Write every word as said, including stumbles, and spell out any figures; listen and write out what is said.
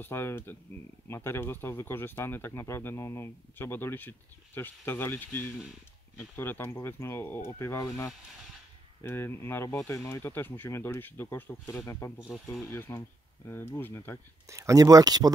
Zostały, materiał został wykorzystany, tak naprawdę no, no, trzeba doliczyć też te zaliczki, które tam powiedzmy opiewały na, na roboty, no i to też musimy doliczyć do kosztów, które ten pan po prostu jest nam dłużny, tak? A nie było jakichś